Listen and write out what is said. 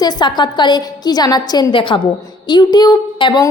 সাক্ষাৎকারে কি জানাচ্ছেন দেখাবো। ইউটিউব এবং।